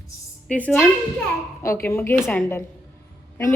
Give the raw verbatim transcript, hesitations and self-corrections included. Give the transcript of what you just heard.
This one? Okay, मग घे sandal. आणि.